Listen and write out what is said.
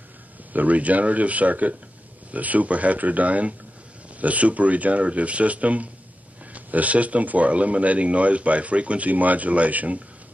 The regenerative circuit, the superheterodyne, the superregenerative system, the system for eliminating noise by frequency modulation,